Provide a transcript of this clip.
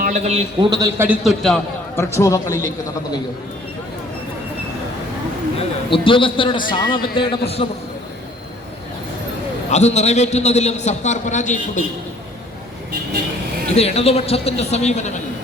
ആളുകളിൽ കൂടുതൽ കരുത്തുറ്റ പ്രക്ഷോഭങ്ങളിലേക്ക് നടന്നു കയറും. ഉദ്യോഗസ്ഥരുടെ ക്ഷാമബത്തയുടെ പ്രശ്നമുണ്ട്. അത് നിറവേറ്റുന്നതിലും സർക്കാർ പരാജയപ്പെടും. ഇത് ഇടതുപക്ഷത്തിന്റെ സമീപനമല്ല.